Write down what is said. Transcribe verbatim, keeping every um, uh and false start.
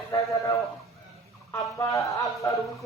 না কেন, আম্মা আল্লাহর।